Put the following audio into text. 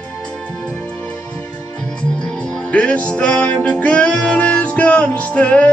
This time the girl is gonna stay.